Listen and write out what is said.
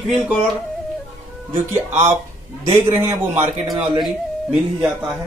Acryl colour जो कि आप देख रहे हैं वो मार्केट में ऑलरेडी मिल ही जाता है।